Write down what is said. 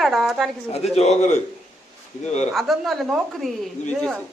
തലയ്ക്ക്. അത് ജോഗർ, ഇത് വേറെ. അതൊന്നുമല്ല, നോക്ക് നീ. ഇത് VKC.